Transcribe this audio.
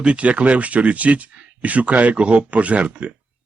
Як лев, що ричить і шукає кого б пожерти.